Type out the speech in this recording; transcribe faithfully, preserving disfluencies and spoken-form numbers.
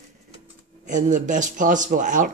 And the best possible outcome.